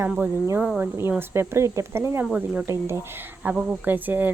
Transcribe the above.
ഞാൻ പൊതിഞ്ഞു. News paper കിട്ടിയപ്പോൾ തന്നെ ഞാൻ പൊതിഞ്ഞു കേട്ടോ എന്റെ. അപ്പോൾ കുക്കേഴ്സ്.